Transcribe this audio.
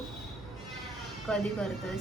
कधी करतोय?